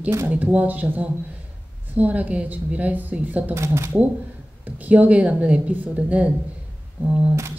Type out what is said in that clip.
많이 도와주셔서 수월하게 준비를 할 수 있었던 것 같고, 또 기억에 남는 에피소드는